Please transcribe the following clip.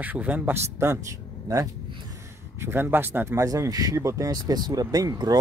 Chovendo bastante, né? Chovendo bastante, mas eu enchi, botei uma espessura bem grossa.